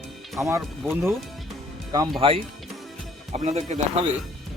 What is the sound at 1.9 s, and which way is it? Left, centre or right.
Speech, centre.